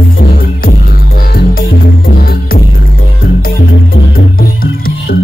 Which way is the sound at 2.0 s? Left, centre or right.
Left.